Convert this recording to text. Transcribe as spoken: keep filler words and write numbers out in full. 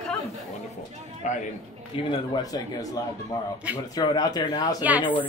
Come. Wonderful. All right, and even though the website goes live tomorrow, you want to throw it out there now so Yes. they know where to